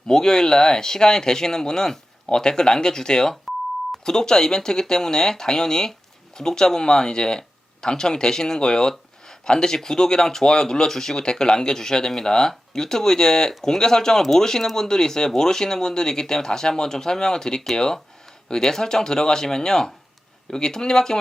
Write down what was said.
목요일날 시간이 되시는 분은 댓글 남겨주세요. 구독자 이벤트이기 때문에 당연히 구독자분만 이제 당첨이 되시는 거예요. 반드시 구독이랑 좋아요 눌러주시고 댓글 남겨주셔야 됩니다. 유튜브 이제 공개 설정을 모르시는 분들이 있어요. 모르시는 분들이 있기 때문에 다시 한번 좀 설명을 드릴게요. 여기 내 설정 들어가시면요. 여기 톱니바퀴.